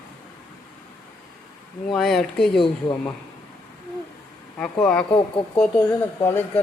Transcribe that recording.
હું અહીંયા અટકી જઉં છું આમાં. આખો આખો કક્કો તો છે ને કોલેજ.